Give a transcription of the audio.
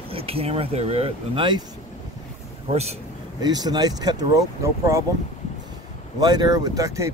The camera, there we are. The knife. Of course, I used the knife to cut the rope, no problem. Lighter with duct tape.